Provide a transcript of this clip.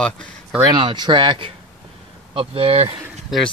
I ran on a track up there. There's